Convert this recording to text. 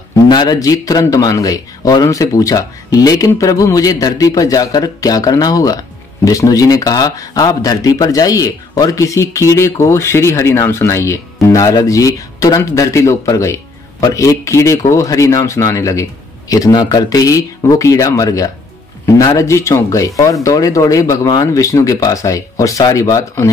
नारद जी तुरंत मान गए और उनसे पूछा, लेकिन प्रभु मुझे धरती पर जाकर क्या करना होगा? विष्णु जी ने कहा, आप धरती पर जाइए और किसी कीड़े को श्री हरि नाम सुनाइए। नारद जी तुरंत धरती लोक पर गए और एक कीड़े को हरि नाम सुनाने लगे। इतना करते ही वो कीड़ा मर गया। नारद जी चौंक गए और दौड़े दौड़े भगवान विष्णु के पास आए और सारी बात उन्हें।